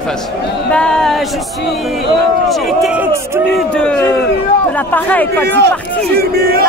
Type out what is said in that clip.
Bah, j'ai été exclue de l'appareil, pas du parti.